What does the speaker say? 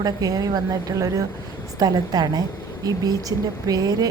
കയറി വന്നിട്ടുള്ളൊരു സ്ഥലത്താണ്. ഈ ബീച്ചിന്റെ പേര്.